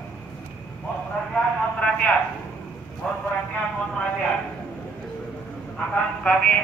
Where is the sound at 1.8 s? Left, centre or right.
Centre.